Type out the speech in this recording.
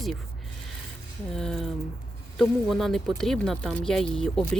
Тому вона не потрібна, там я її обрізала.